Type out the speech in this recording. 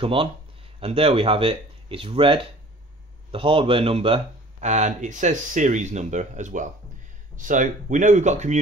Come on, and there we have it. It's red, the hardware number, and it says series number as well. So we know we've got